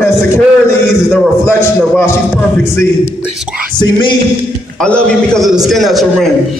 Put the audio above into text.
Insecurities is the reflection of why she's perfect. See me, I love you because of the skin that you're in.